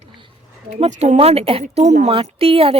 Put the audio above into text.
তোমার এত মাটি আর।